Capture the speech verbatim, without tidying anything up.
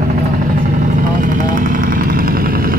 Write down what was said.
Got an issue that's causing that.